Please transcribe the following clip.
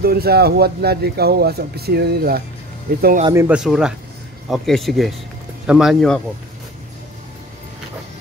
Doon sa Huwad na di Kahuwa, sa opisina nila, itong aming basura. Okay, sige. Samahan niyo ako.